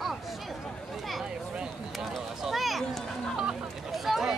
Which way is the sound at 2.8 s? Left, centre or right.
Centre.